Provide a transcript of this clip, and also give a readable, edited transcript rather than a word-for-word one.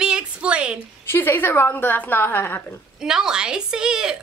Me explain. She says it wrong, but that's not how it happened. No, I say it.